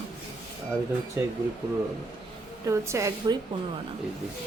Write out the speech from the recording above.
আর এটা হচ্ছে 1 ভরি 15 আনা। এটা হচ্ছে 1 ভরি 15 আনা। এই।